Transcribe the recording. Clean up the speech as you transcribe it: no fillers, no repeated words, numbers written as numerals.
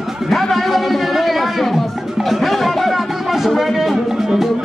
Ya na ihe niile ya nọ. Ịgba omenala Igbo si wee dị.